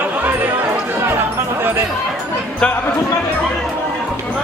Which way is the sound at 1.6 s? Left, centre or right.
Right.